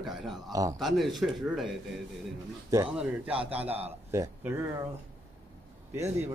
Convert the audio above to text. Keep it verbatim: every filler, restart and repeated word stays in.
改善了啊，咱这确实得得得那什么，对房子是加加大了，对，可是别的地方。